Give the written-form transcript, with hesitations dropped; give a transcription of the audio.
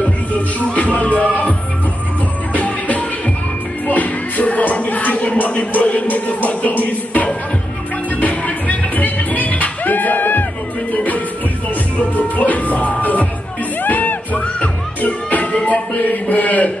You's a true player. Fuck to the homies getting money, playing niggas like dummies. Fuck. You got a gun up in your waist, please don't shoot up the place. 'Cause I be just after my baby.